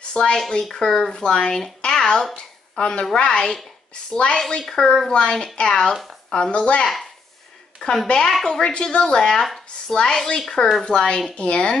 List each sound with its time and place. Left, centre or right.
0.1 s speech: centre
7.8 s a woman's voice: left
8.3 s speech: centre